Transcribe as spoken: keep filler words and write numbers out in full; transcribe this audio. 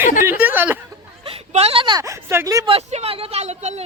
दिंडी झालं. बघा ना, सगळी बसच्या मागे चालत चालले.